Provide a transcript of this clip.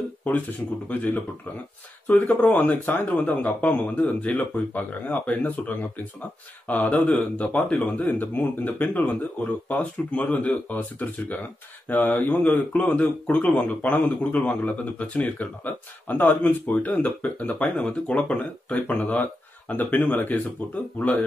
Police station கூட்டு போய் ஜெயில போட்டுறாங்க. ஸோ இதுக்கப்புறம் அந்த சாயந்தரம் வந்து அவங்க அப்பா அம்மா வந்து அந்த ஜெயில போய் பாக்குறாங்க. அப்ப என்ன சொல்றாங்க அப்படின்னு சொன்னா, அதாவது இந்த பார்ட்டியில வந்து இந்த பெண்கள் வந்து ஒரு பாஸ்டியூட் மாதிரி வந்து சித்தரிச்சிருக்காங்க. இவங்களுக்குள்ள வந்து குடுக்கல் வாங்கல், பணம் வந்து குடுக்கல் வாங்கல வந்து பிரச்சனை இருக்கிறதுனால அந்த ஆர்குமெண்ட்ஸ் போயிட்டு அந்த பையனை வந்து கொலை பண்ண ட்ரை பண்ணதா அந்த பெண்ணு மேல கேஸை போட்டு உள்ள.